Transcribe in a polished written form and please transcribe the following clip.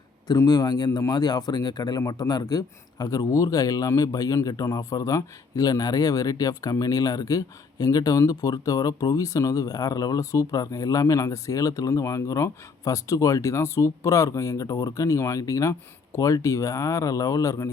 திரும்பி வாங்கி. இந்த மாதிரி ஆஃபர் எங்கள் கடையில் மட்டும்தான் இருக்குது. அகர் ஊறுகாய் எல்லாமே by one get one offer தான். இதில் நிறைய வெரைட்டி ஆஃப் கம்பெனிலாம் இருக்குது. எங்கிட்ட வந்து பொறுத்தவரை ப்ரொவிஷன் வந்து வேறு லெவலில் சூப்பராக இருக்கும். எல்லாமே நாங்கள் சேலத்துலேருந்து வாங்குகிறோம். ஃபஸ்ட்டு குவாலிட்டி தான், சூப்பராக இருக்கும். எங்கிட்ட ஒருக்கா நீங்கள் வாங்கிட்டீங்கன்னா குவாலிட்டி வேறு லெவலில் இருக்கும்.